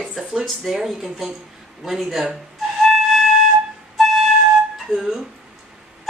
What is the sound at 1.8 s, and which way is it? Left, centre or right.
Flute, centre.